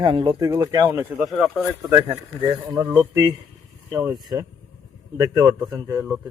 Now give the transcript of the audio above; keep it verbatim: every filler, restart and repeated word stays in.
হ্যাঁ, লতিগুলো কেমন হয়েছে দর্শক আপনারা একটু দেখেন যে ওনার লতি কেমন হয়েছে, দেখতে পারতেছেন যে লতি।